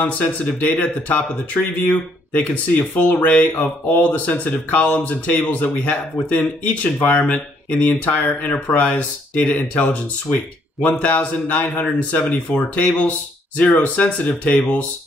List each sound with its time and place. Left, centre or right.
0.0 s speech: left